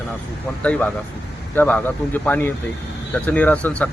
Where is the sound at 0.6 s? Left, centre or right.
Centre.